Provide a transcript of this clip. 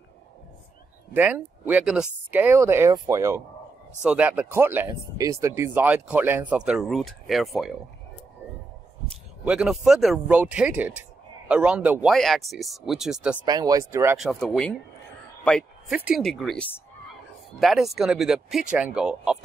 Then we are going to scale the airfoil so that the chord length is the desired chord length of the root airfoil. We're going to further rotate it around the y-axis, which is the spanwise direction of the wing, by 15 degrees. That is going to be the pitch angle of